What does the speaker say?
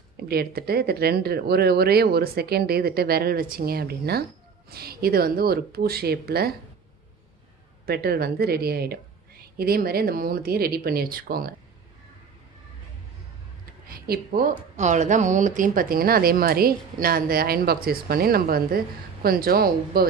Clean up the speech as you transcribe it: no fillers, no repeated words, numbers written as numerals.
இப்படி எடுத்துகிட்டு இது ரெண்டு ஒரே ஒரு செகண்ட் இதுட்டு விரல் வச்சிங்க அப்படின்னா இது வந்து ஒரு பூ ஷேப்பில் பெட்டல் வந்து ரெடி ஆகிடும். இதே மாதிரி அந்த மூணுத்தையும் ரெடி பண்ணி வச்சுக்கோங்க. இப்போது அவ்வளோதான். மூணுத்தையும் பார்த்திங்கன்னா அதே மாதிரி நான் அந்த iron box use பண்ணி நம்ம வந்து கொஞ்சம் உப்பை.